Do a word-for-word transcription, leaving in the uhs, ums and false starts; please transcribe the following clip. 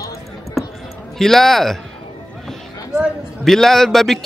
Hilal. Bilal Barbecue.